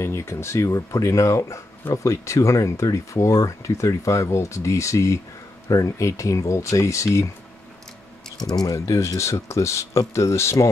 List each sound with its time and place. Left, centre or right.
0.0 s speech: left
8.5 s speech: left
8.7 s speech: left